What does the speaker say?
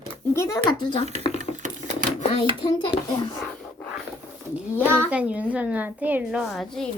이게 더 놔두죠. 아, 이 텐텐. 이야. 일단 윤선우한테 일로 와지.